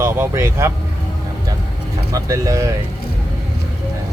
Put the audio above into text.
ต่อเบาเบรกครับ จัดขันน็อตได้เลย